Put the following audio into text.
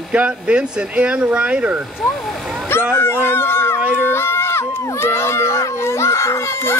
Got Vincent and Ryder. Got one Ryder sitting down there in the first.